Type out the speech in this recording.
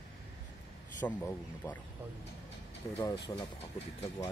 सम्भव हुनु पर्यो। त्यो रजस्वला भएको भित्र गयो।